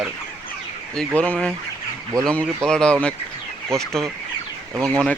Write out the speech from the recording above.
এই গরমে ব্রয়লার মুরগি পালাটা অনেক কষ্ট এবং অনেক।